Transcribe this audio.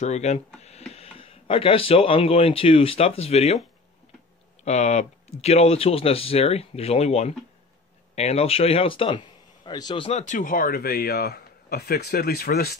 Again. Alright guys, so I'm going to stop this video, get all the tools necessary, there's only one, and I'll show you how it's done. Alright, so it's not too hard of a fix, at least for this.